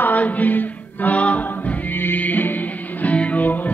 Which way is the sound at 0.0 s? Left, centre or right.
Left.